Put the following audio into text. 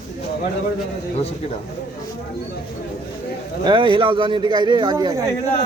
এই হিলাল জানি এদিকে আয় রে, আগে আয়।